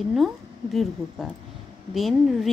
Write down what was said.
দীর্ঘকার, দেন।